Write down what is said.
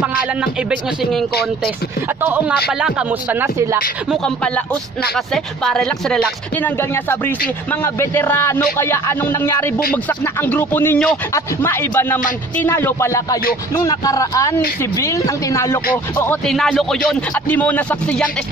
Pangalan ng event nyo, singing contest. At oo nga pala, kamusta na sila? Mukhang palaos na kasi, pa-relax relax. Tinanggal niya sa Breezy, mga veterano. Kaya anong nangyari, bumagsak na ang grupo ninyo. At maiba naman, tinalo pala kayo nung nakaraan ni Sibil nang tinalo ko. Oo, tinalo ko yon at di mo nasaksiyan.